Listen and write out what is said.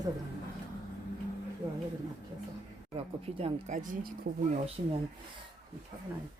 그런 거예요. 기와 혈이 막혀서. 그래갖고 비장까지 구분이 오시면 차분하게.